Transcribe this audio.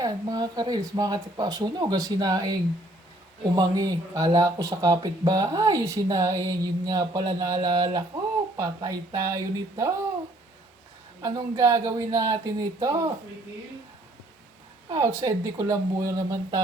Mga karils, mga katipa, sunog ang sinaing. Umangi, kala ko sa kapitbahay yung sinaing. Yun nga pala naalala ko, patay tayo nito. Anong gagawin natin ito? Outside di ko lang muna naman tayo.